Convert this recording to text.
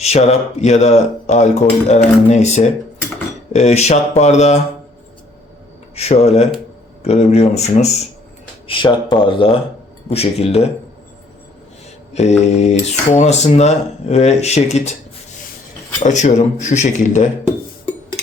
Şarap ya da alkol herhangi neyse. Shot bardağı şöyle görebiliyor musunuz? Shot bardağı bu şekilde. Sonrasında ve shake it açıyorum şu şekilde.